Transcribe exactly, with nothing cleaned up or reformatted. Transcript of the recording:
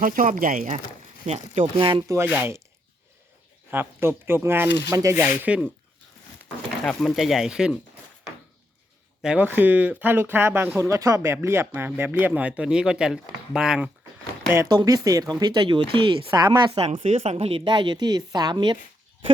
เขาชอบใหญ่อะเนี่ยจบงานตัวใหญ่ ครับจบจบงานมันจะใหญ่ขึ้น ครับมันจะใหญ่ขึ้น แต่ก็คือถ้าลูกค้าบางคนก็ชอบแบบเรียบมาแบบเรียบหน่อยตัวนี้ก็จะบาง แต่ตรงพิเศษของพี่จะอยู่ที่สามารถสั่งซื้อสั่งผลิตได้อยู่ที่สามเมตร